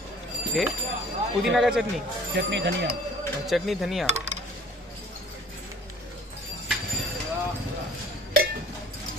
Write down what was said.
ये पुदीना का चटनी, चटनी धनिया, चटनी धनिया।